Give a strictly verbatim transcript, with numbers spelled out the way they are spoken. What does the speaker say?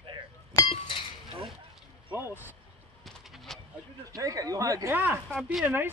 Oh, close. I should just take it. You want to Yeah, I'm being nice.